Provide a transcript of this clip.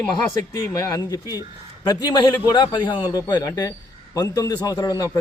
మహాశక్తి అని చెప్పి ప్రతి మహిళకు కూడా 1500 రూపాయలు, అంటే 19 సంవత్సరాలు ఉన్న.